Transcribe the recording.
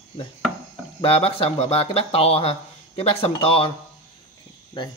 Đây, ba bát sâm và ba cái bát to ha, cái bát sâm to đây.